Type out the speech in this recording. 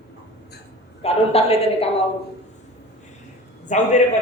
काढून टाकले त्याने कामावर. जाऊ दे रे.